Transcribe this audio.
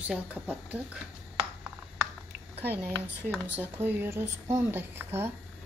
Güzel kapattık. Kaynayan suyumuza koyuyoruz. 10 dakika.